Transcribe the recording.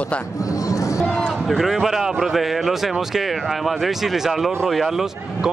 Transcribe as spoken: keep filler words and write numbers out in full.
Bogotá. Yo creo que para protegerlos tenemos que, además de visibilizarlos, rodearlos.